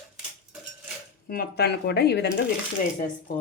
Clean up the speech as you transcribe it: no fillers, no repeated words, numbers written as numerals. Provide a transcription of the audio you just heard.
మొత్తాన్ని కూడా ఈ విధంగా విరిసి వేసేసుకోవాలి.